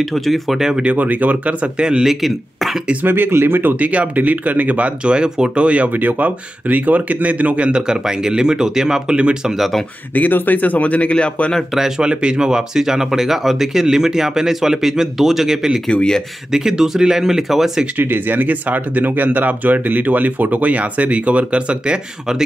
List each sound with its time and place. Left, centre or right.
0.0 s speech: centre
0.6 s speech: centre
0.9 s speech: right
1.8 s a man's voice: centre
2.0 s speech: centre
3.1 s speech: right
3.8 s speech: right
5.9 s speech: right
7.8 s speech: centre
10.1 s speech: left
12.0 s speech: right; by 17.8 s centre
17.9 s speech: right